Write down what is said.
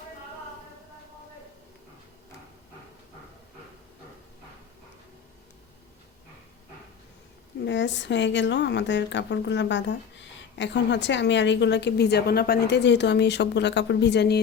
ব্যাস হয়ে গেল আমাদের কাপড়গুলো বাঁধা। এখন হচ্ছে আমি আর এগুলোকে ভিজাবো না পানিতে, যেহেতু আমি সবগুলো কাপড় ভিজা নিয়ে।